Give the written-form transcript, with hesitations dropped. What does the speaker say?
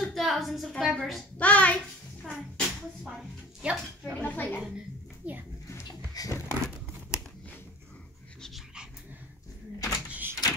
1,000 subscribers. Bye. Bye. That was fun. Yep. We're gonna play again. Yeah.